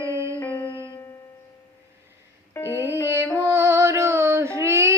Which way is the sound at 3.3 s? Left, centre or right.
Right.